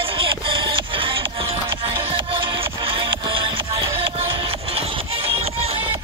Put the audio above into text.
Together, I know I'm not alone. I know I'm not alone.